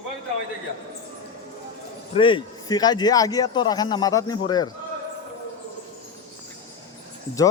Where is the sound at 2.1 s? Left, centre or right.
Centre.